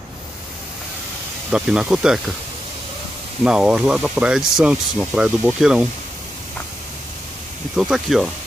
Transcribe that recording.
Da Pinacoteca, na orla da Praia de Santos, na Praia do Boqueirão. Então tá aqui, ó.